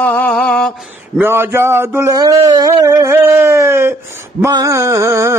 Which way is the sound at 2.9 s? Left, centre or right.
Right.